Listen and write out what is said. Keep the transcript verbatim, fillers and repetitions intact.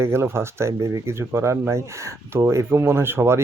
গেল। First time baby, কিছু করার নাই। তো এরকম মনে হয় সবারই।